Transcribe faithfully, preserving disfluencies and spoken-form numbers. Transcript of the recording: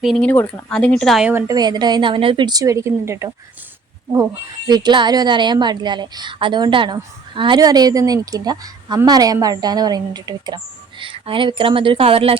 ക്ലീനിങ്ങിന് കൊടുക്കണം, അതിങ്ങോട്ട് തായോ പറഞ്ഞിട്ട് വേദയുടെ കയ്യിൽ നിന്ന് അവനത് പിടിച്ചു മേടിക്കുന്നുണ്ട് കേട്ടോ. ഓ, വീട്ടിലാരും അതറിയാൻ പാടില്ല അല്ലേ, അതുകൊണ്ടാണോ? ആരും അറിയരുതെന്ന് എനിക്കില്ല, അമ്മ അറിയാൻ പാടില്ല എന്ന് പറയുന്നുണ്ട് കേട്ടോ വിക്രം. അങ്ങനെ വിക്രം അതൊരു കവറിലാക്കി.